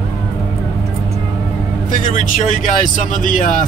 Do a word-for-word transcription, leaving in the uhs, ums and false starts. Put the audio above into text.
Figured we'd show you guys some of the uh,